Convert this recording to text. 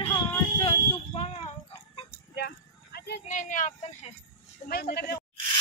हाँ तो नहीं नहीं आपका है। मैं पकड़।